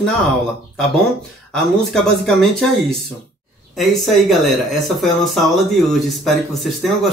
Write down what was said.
Na aula, tá bom? A música basicamente é isso. É isso aí, galera. Essa foi a nossa aula de hoje. Espero que vocês tenham gostado.